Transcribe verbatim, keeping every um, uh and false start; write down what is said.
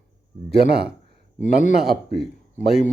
ಜನ ನನ್ನ ಅಪ್ಪಿ ಮೈ.